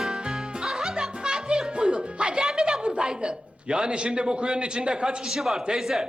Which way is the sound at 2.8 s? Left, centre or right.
Right.